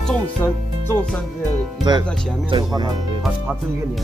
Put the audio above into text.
纵深在前面的话，它这一个连。